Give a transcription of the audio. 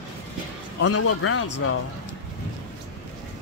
Under what grounds, though?